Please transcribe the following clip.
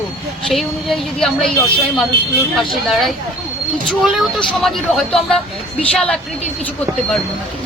সেই অনুযায়ী যদি আমরা এই অসহায় মানুষগুলোর পাশে দাঁড়াই, কিছু হলেও তো সমাজের, হয়তো আমরা বিশাল আকৃতির কিছু করতে পারবো না, কিন্তু।